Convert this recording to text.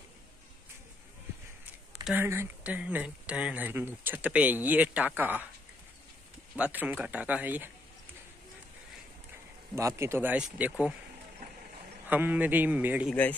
छत पे ये टाका, बाथरूम का टाका है ये। बाकी तो गाइस देखो हमारी मेड़ी गाइस।